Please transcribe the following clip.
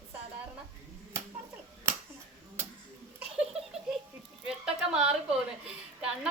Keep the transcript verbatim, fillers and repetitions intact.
സാധാരണ വെട്ടൊക്കെ മാറിപ്പോകുന്നു. കണ്ണ.